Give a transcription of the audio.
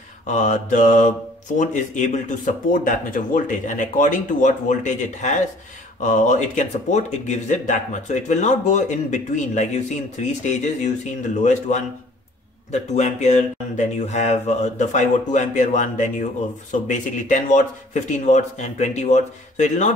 The phone is able to support that much of voltage, and according to what voltage it has or it can support, it gives it that much. So it will not go in between. Like you've seen three stages, you've seen the lowest one, the 2 ampere, and then you have the 5 watt 2 ampere one, then you so basically 10 watts, 15 watts and 20 watts. So it will not